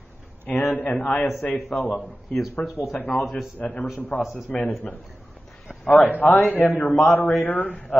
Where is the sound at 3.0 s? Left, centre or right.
Left.